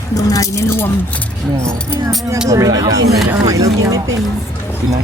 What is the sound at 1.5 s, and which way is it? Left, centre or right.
Speech, right.